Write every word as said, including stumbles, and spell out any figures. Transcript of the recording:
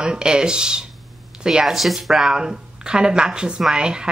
Brown-ish. So yeah, it's just brown. Kind of matches my